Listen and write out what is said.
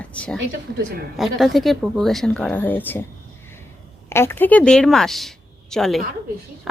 আচ্ছা, একটা থেকে প্রোপাগেশন করা হয়েছে, 1 থেকে 1.5 মাস চলে।